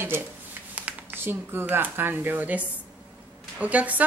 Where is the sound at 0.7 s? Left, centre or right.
Centre.